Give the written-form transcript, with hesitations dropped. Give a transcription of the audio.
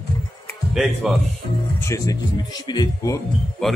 Led var. 3'e 8 müthiş bir led bu.